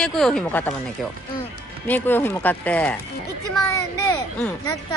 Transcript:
メイク用品も買ったもんね、今日。うん。メイク用品も買って。 1万円で、なった。